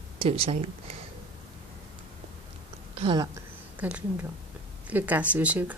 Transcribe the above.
條繩，係啦，吉穿咗，跟住隔少少。